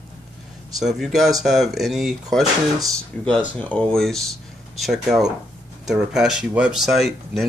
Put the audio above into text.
So if you guys have any questions, you guys can always check out the Repashy website,